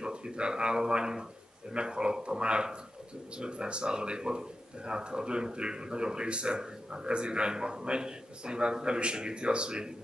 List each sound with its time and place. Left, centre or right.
0.0 s speech: right